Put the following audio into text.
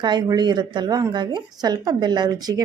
ಕಾಯಿ ಹುಳಿ ಇರುತ್ತಲ್ವ, ಹಾಗಾಗಿ ಸ್ವಲ್ಪ ಬೆಲ್ಲ ರುಚಿಗೆ.